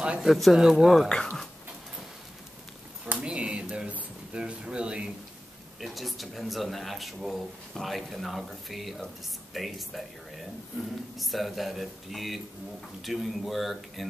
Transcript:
It's in the work. For me, there's really, it just depends on the actual iconography of the space that you're in. So that if you doing work in